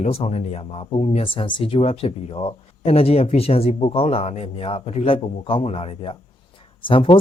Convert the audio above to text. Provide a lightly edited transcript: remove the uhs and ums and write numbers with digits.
လုပ်ဆောင်တဲ့နေရာမှာပိုမြန်ဆန် secure ဖြစ်ပြီးတော့ energy efficiency ပိုကောင်းလာတဲ့မြ battery life ပိုမိုကောင်းမွန်လာတယ်ဗျ။ Zenfone.